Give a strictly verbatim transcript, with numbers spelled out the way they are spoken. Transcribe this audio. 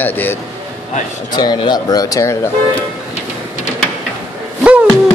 Yeah, dude. Nice I'm tearing it up, bro. Tearing it up. Woo!